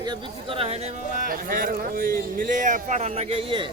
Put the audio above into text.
বিক্রি করা হয়নি মামা, হ্যাঁ ওই মিলে পাঠান নাকি ইয়ে।